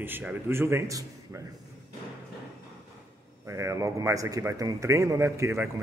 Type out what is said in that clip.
Vestiário do Juventus, né? Logo mais aqui vai ter um treino, né? Porque vai começar.